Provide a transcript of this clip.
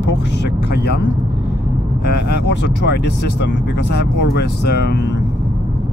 Porsche Cayenne. I also tried this system because I have always.